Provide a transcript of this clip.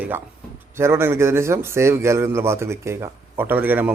ചെയ്യുക. Share button click ചെയ്തതിന് ശേഷം സേവ് ഗാലറി എന്നുള്ള ഭാഗത്ത് ക്ലിക്ക് ചെയ്യുക. ഓട്ടോമാറ്റിക്കായി നമ്മൾ.